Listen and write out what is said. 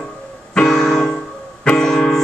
5, 6.